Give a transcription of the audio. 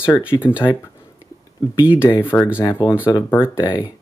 Search, you can type bday, for example, instead of birthday.